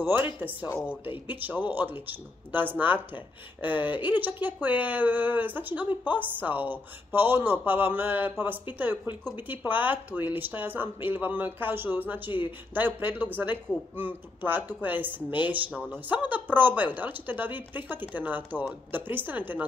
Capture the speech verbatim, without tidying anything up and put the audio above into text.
Dogovorite se ovde i bit će ovo odlično, da znate. E, ili čak i ako je, znači, novi posao, pa ono, pa vam, pa vas pitaju koliko bi ti platu ili šta ja znam, ili vam kažu, znači, daju predlog za neku platu koja je smešna, ono, samo da probaju, da li ćete da vi prihvatite na to, da pristanete na